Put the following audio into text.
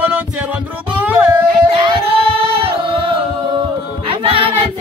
Volontaire.